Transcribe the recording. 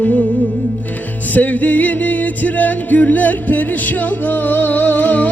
Sevdiğini yitiren güller perişan.